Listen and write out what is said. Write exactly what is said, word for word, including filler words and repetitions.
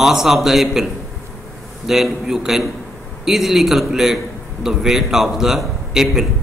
Mass of the apple, then you can easily calculate the weight of the apple.